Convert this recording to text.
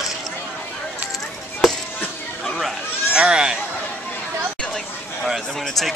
All right. All right. All right, then we're going to take